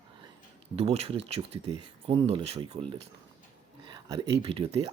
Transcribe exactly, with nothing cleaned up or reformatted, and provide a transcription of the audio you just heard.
দু বছরের চুক্তিতে কোন দলে সই করলেন? আর এই ভিডিওতে।